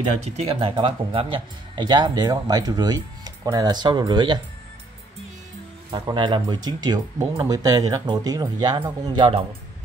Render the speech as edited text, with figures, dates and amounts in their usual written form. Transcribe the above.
Video chi tiết em này các bác cùng ngắm nha. Giá em để các bác 7,5 triệu, con này là 6,5 triệu nha. Và con này là 19 triệu, 450T thì rất nổi tiếng rồi, giá nó cũng dao động.